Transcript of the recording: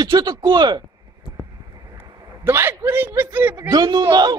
Что такое? Давай курить быстрее, пока Да ну нахуй!